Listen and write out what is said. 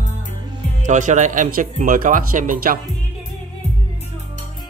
Rồi sau đây em sẽ mời các bác xem bên trong.